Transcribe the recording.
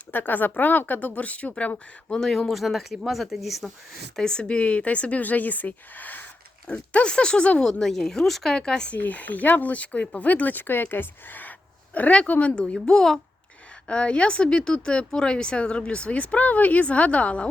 Така заправка до борщу, прям воно його можна на хліб мазати дійсно, та й собі вже їси. Та все, що завгодно є. І грушка якась, і яблучко, і повидлочко якесь. Рекомендую, бо я собі тут пораюся, роблю свої справи і згадала.